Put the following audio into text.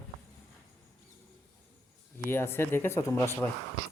ইয়ে আছে, দেখেছো তোমরা সবাই?